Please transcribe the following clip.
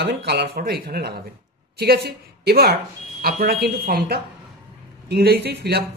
Colour photo এখানে লাগাবেন, ঠিক আছে? এবার আপনারা কিন্তু ফর্মটা ইংরেজিতেই ফিল আপ।